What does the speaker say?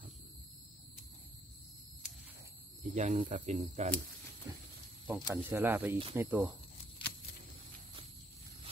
อีกอย่างหนึ่งก็เป็นการ ป้องกันเชื้อราไปอีกในตัว